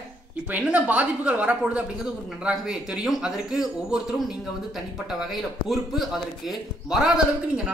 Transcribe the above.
இப்போ என்னென்ன பாதிப்புகள் வரப்போகுது அப்படிங்கிறது உங்களுக்கு நன்றாகவே தெரியும். அதற்கு ஒவ்வொருத்தரும் நீங்க வந்து தனிப்பட்ட வகையில பொறுப்பு. அதற்கு வராத அளவுக்கு நீங்க.